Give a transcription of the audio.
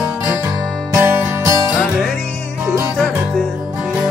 雨に打たれて。